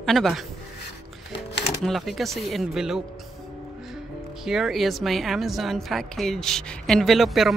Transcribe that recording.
Ano ba? Ang laki kasi envelope. Here is my Amazon package. Envelope pero